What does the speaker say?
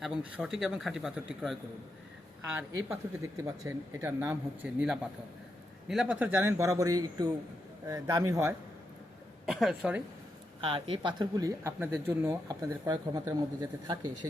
এবং সঠিক এবং খাঁটি পাথরটি ক্রয় করুন। আর এই পাথরটি দেখতে পাচ্ছেন, এটার নাম হচ্ছে নীলা পাথর। নীলা পাথর জানেন বরাবরই একটু দামি হয়, সরি। আর এই পাথরগুলি আপনাদের জন্য আপনাদের ক্রয় ক্ষমতার মধ্যে যাতে থাকে সেই।